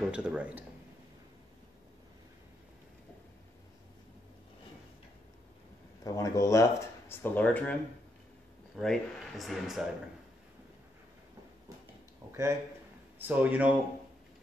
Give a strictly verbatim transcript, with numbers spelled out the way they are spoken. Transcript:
Go to the right. If I want to go left, it's the large rim. Right is the inside rim. Okay, so you know,